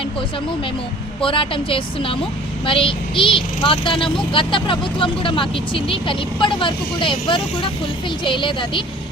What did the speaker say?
కోసము మేము పోరాటం చేస్తున్నాము. మరి ఈ వాగ్దానము గత ప్రభుత్వం కూడా మాకు ఇచ్చింది, కానీ ఇప్పటి వరకు కూడా ఎవ్వరూ కూడా ఫుల్ఫిల్ చేయలేదు అది.